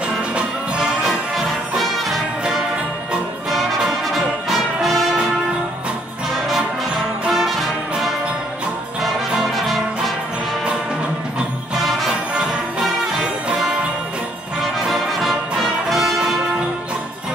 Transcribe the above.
(no speech)